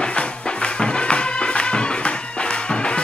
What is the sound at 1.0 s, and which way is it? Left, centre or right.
Music, left.